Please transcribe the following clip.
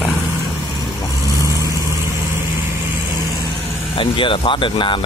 Anh kia là thoát được nạn.